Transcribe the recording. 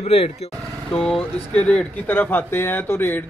Rate के तो इसके रेट की तरफ आते हैं तो रेट।